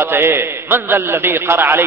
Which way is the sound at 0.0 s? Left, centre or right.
Right.